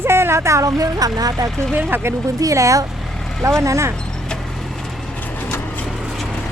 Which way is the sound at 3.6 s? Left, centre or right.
Right.